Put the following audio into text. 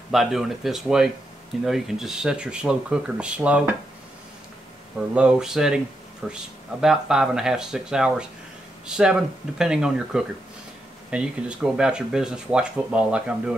By doing it this way. You know, you can just set your slow cooker to slow or low setting for about 5.5, 6 hours, 7, depending on your cooker. And you can just go about your business, watch football like I'm doing.